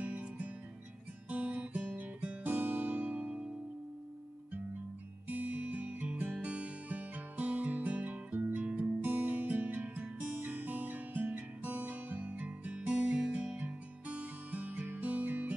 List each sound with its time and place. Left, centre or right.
1.3 s guitar: right
1.9 s music: right
5.3 s music: right
12.7 s music: right